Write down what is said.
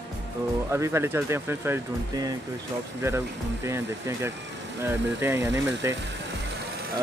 तो अभी पहले चलते हैं, फ्रेंच फ्राइज़ ढूंढते हैं, कोई शॉप्स वगैरह ढूंढते हैं, देखते हैं क्या मिलते हैं या नहीं मिलते।